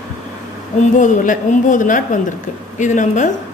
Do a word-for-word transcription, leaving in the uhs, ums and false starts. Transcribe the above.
ஒம்பது ஒம்பது நாட் வந்திருக்கு. இது நம்ம.